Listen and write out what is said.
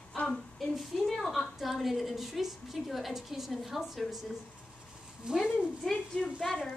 In female-dominated industries, in particular education and health services, women did do better.